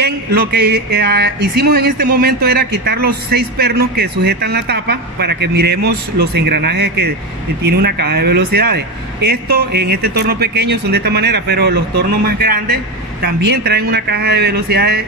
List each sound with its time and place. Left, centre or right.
0.0 s speech: right